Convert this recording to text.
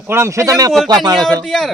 કોણામ શું તમે કોકવા પાડો છો? યાર.